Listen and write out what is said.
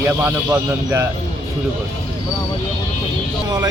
মানববন্ধনটা শুরু করছি।